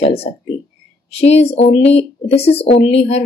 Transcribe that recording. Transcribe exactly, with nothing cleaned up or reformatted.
चल सकती। She is only this is only her।